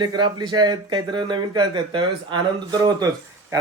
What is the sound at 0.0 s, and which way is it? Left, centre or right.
Speech, centre.